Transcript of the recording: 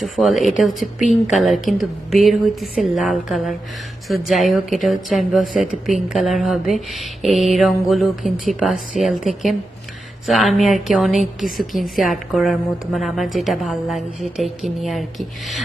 Of all এটা হচ্ছে pink colour, কিন্তু বের হইতেছে লাল কালার। সো যাই হোক, এটা হচ্ছে আমি ভাবছি হয়তো পিঙ্ক কালার হবে। এই রঙগুলো কিনছি 5 রিয়াল থেকে। সো আমি আর কি অনেক কিছু কিনছি আর্ট করার মতো, মানে আমার যেটা ভাল লাগে সেটাই কিনি আর কি।